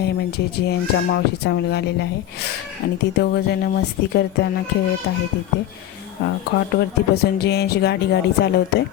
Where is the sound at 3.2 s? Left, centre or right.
Left.